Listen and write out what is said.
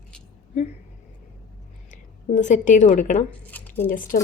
ഒന്ന് സെറ്റ് ചെയ്ത് കൊടുക്കണം. ഞാൻ ജസ്റ്റ്.